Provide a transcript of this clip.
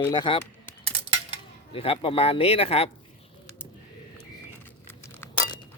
นะครับ นี่ครับประมาณนี้นะครับ